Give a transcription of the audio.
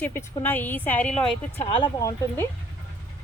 చేయించుకున్న ఈ శారీలో అయితే చాలా బాగుంటుంది.